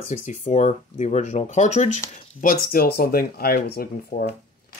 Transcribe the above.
64, the original cartridge, but still something I was looking for.